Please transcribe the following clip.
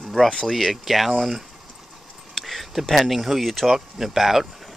Roughly a gallon, depending who you're talking about.